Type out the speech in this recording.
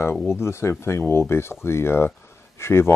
We'll do the same thing. We'll basically shave